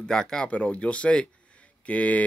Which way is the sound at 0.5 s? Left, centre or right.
Left.